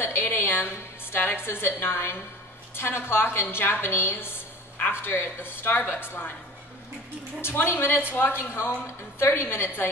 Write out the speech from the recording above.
At 8 a.m., statics is at 9, 10 o'clock in Japanese, after the Starbucks line. 20 minutes walking home and 30 minutes I